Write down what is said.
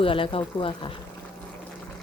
ลือและข้าวคั่วค่ะ